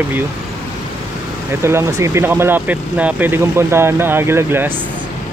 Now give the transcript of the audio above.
Review. Ito lang kasi yung pinakamalapit na pwede kong puntahan na Aguila Glass.